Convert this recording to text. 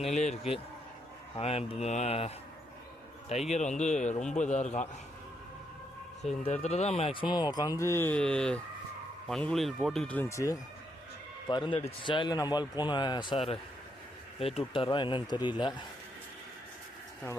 நிலையே இருக்குது. டைகர் வந்து ரொம்ப இதாக இருக்கான். ஸோ இந்த இடத்துல தான் மேக்ஸிமம் உக்காந்து மண்குழியில் போட்டுக்கிட்டு இருந்துச்சு. பருந்தடிச்சிச்சா இல்லை நம்மால் பூனை சார் வேட்டு விட்டாரா என்னன்னு தெரியல. நம்ம.